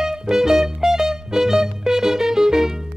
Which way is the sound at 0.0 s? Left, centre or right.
Centre.